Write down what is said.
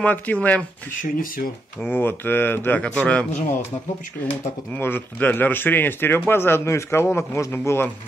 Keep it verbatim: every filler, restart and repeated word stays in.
Активная. Еще не все. Вот, э, да, которая нажималась на кнопочку, и вот так вот. Может, да, для расширения стереобазы одну из колонок можно было.